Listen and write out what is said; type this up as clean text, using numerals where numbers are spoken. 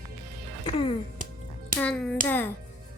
안 돼.